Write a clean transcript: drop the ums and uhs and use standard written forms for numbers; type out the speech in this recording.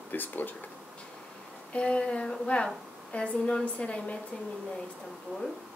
This project? Well, as Ynon said, I met him in Istanbul.